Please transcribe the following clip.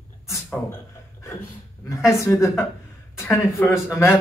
So, mess with the 21st Amendment.